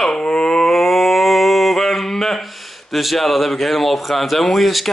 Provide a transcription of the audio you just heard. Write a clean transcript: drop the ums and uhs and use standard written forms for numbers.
Dus ja, dat heb ik helemaal opgeruimd. En moet je eens